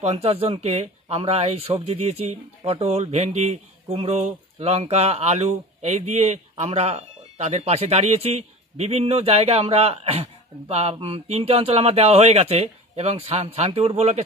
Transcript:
50 জনকে আমরা এই সবজি দিয়েছি, পটল, ভেন্ডি, কুমড়ো, লঙ্কা, আলু, এই দিয়ে আমরা তাদের পাশে দাঁড়িয়েছি। বিভিন্ন জায়গায় আমরা তিনটে অঞ্চল আমার দেওয়া হয়ে গেছে এবং শান্তিপুর ব্লকে।